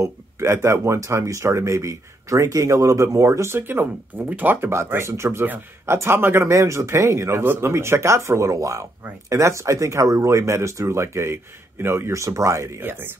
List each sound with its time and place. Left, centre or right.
0.0 s speech: right